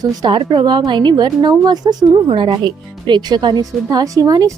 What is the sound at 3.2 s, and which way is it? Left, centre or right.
A woman's voice, right.